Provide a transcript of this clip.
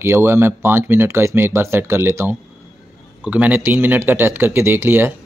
किया हुआ है। मैं 5 मिनट का इसमें एक बार सेट कर लेता हूँ, क्योंकि मैंने 3 मिनट का टेस्ट करके देख लिया है।